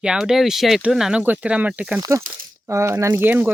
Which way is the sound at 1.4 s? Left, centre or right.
Right.